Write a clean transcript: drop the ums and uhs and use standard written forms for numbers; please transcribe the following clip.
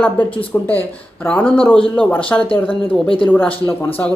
Update చూసుకుంటే రానున్న రోజుల్లో వర్షాల తీవ్రత అనేది ఉభయ తెలుగు రాష్ట్రాల్లో కొనసాగు.